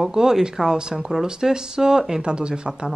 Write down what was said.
Il caos è ancora lo stesso e intanto si è fatta